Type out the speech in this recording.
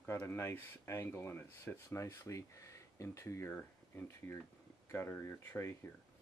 Got a nice angle and it sits nicely into your gutter, your tray here.